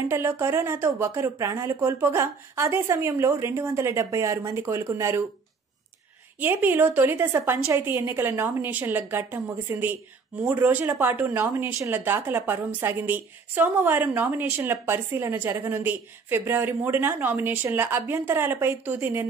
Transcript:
గంటల్లో కరోనాతో ఒకరు ప్రాణాలు కోల్పోగా అదే సమయంలో 276 మంది కోలుకున్నారు. ఏపీలో తొలిదశ పంచాయతీ ఎన్నికల నామినేషన్ల ఘట్టం ముగిసింది. 3 రోజుల పాటు నామినేషన్ల దాఖల పర్వం సాగింది. సోమవారం నామినేషన్ల పరిశీలన జరగనుంది. ఫిబ్రవరి 3న నామినేషన్ల అభ్యంతరాలపై తుది నిర్ణయం.